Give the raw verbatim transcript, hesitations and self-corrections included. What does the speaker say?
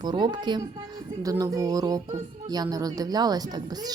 Поробки до Нового року. Я не роздивлялась так.